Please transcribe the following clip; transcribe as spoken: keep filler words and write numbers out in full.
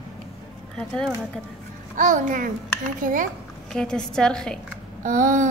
هكذا وهكذا. أوه نعم، هكذا. كي تسترخي. آه.